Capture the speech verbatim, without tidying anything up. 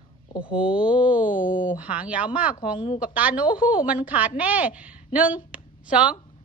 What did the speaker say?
โอ้โห หางยาวมากของงูกัปตันโอ้โหมันขาดแน่หนึ่งสอง